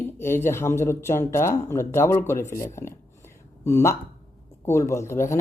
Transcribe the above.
এই যে হামজার উচ্চারণটা আমরা ডাবল করে ফেলি, এখানে মাকুল বলতে হবে। এখানে।